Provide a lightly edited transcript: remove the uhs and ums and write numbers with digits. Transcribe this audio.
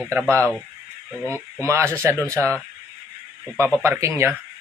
Trabaho. Umaasa siya doon sa pagpapaparking niya.